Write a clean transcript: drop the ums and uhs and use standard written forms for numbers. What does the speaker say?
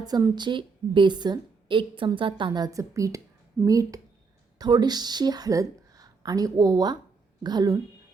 चमचे बेसन, 1 चमचा तांदळाचं पीठ, मीठ, थोडीशी हळद आणि ओवा घालून.